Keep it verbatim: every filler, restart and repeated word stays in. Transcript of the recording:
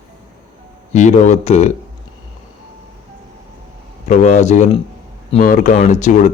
ഈ ലോകത്ത് പ്രവാചകന്മാർ കാണിച്ചു കൊടുത്ത.